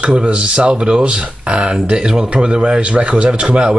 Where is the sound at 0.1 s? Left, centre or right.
Right.